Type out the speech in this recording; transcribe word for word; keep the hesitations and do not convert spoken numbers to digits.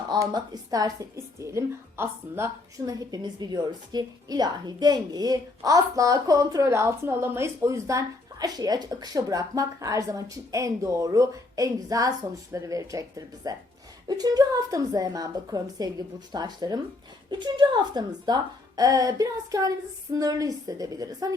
Almak istersek isteyelim. Aslında şunu hepimiz biliyoruz ki ilahi dengeyi asla kontrol altına alamayız. O yüzden her şeyi akışa bırakmak her zaman için en doğru, en güzel sonuçları verecektir bize. Üçüncü haftamıza hemen bakıyorum sevgili burçtaşlarım. Üçüncü haftamızda e, biraz kendimizi sınırlı hissedebiliriz. Hani